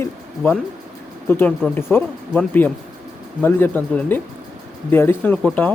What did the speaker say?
1/2024 1 PM. మళ్ళీ చెప్తాను చూడండి. The additional quota.